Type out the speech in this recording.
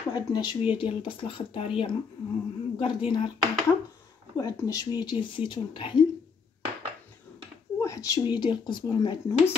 وعندنا شوية ديال البصله خضاريه مقردينها رقيقه، وعندنا شوية ديال الزيتون كحل، وواحد شوية ديال القزبر ومعدنوس.